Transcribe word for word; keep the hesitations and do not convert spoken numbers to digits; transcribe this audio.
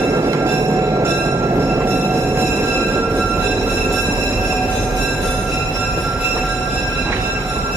(no speech)